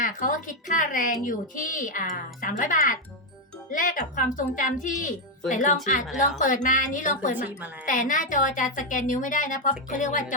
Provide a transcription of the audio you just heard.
เขาก็คิดค่าแรงอยู่ที่300 บาท แลกกับความทรงจำที่แต่ลองอ่ะลองเปิดมาอันนี้ลองเปิดมา แต่หน้าจอจะสแกนนิ้วไม่ได้นะเพราะเขาเรียกว่าจ